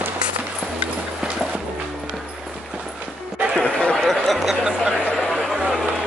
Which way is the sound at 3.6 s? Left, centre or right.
Left.